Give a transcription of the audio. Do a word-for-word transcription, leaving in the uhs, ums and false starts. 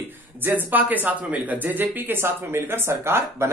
जेजपा के साथ में मिलकर, जेजेपी के साथ में मिलकर सरकार बना।